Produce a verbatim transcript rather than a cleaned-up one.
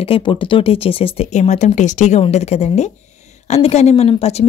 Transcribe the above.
పొట్టుతోటే చేసేస్తే ఏమాత్రం టేస్టీగా ఉండదు కదండి. అందుకని మనం పచ్చిమిర్చి.